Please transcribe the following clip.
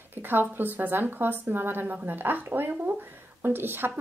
Gekauft plus Versandkosten waren wir dann mal 108 Euro. Und ich habe